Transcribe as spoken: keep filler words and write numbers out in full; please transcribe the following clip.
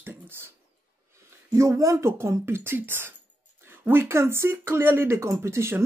Things. You want to compete. We can see clearly the competition.